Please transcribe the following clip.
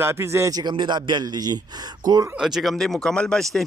اضافي ځای چې کوم دی دا بیل دی جی. کور چې کوم دی مکمل بچ دی.